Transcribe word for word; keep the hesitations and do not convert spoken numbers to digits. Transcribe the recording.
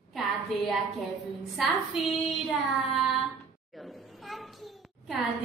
Cadê a Kevin Safira? Aqui. Cadê?